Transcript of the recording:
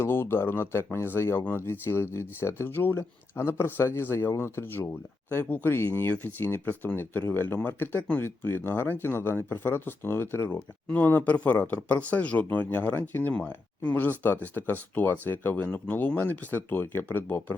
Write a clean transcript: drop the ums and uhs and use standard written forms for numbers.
Сила удару на Текмані заявлено 2,2 джоуля, а на Парксайді заявлено 3 джоуля. Та як в Україні є офіційний представник торгівельної марки Текман, відповідно гарантія на даний перфоратор становить 3 роки. Ну а на перфоратор Парксайд жодного дня гарантії немає. І може статись така ситуація, яка виникнула у мене після того, як я придбав.